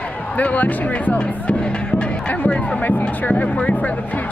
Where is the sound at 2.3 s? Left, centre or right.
Left.